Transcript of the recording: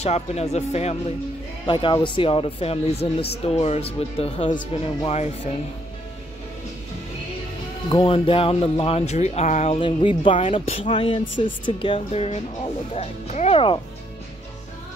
Shopping as a family. Like I would see all the families in the stores with the husband and wife and going down the laundry aisle and we buying appliances together and all of that. Girl.